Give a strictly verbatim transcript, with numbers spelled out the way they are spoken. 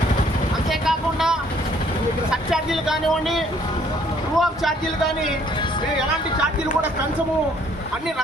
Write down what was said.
అంతేకాకుండా సబ్ ఛార్జీలు కానివ్వండి, ట్రూ ఆఫ్ ఛార్జీలు కానీ, మేము ఎలాంటి ఛార్జీలు కూడా పెంచము. అన్ని.